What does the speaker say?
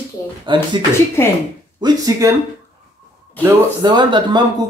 And chicken. Chicken. Which chicken? The one that mom cooked.